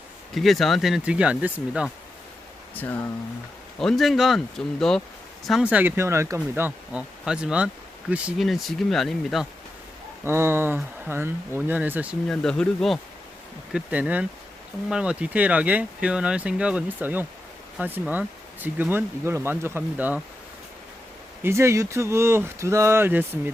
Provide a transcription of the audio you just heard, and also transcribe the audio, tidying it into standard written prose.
그게 저한테는 득이 안 됐습니다. 자, 언젠간 좀 더 상세하게 표현할 겁니다. 하지만 그 시기는 지금이 아닙니다. 한 5년에서 10년 더 흐르고 그때는 정말 뭐 디테일하게 표현할 생각은 있어요. 하지만 지금은 이걸로 만족합니다. 이제 유튜브 2달 됐습니다.